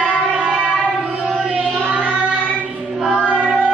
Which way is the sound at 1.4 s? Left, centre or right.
Centre.